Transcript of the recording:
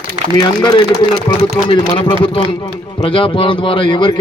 మీ అందరూ ఎన్నుకున్న ప్రభుత్వం ఇది మన ప్రభుత్వం. ప్రజాపాలన ద్వారా ఎవరికి